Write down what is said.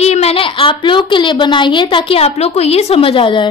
ये मैंने आप लोगों के लिए बनाई है ताकि आप लोग को ये समझ आ जाए।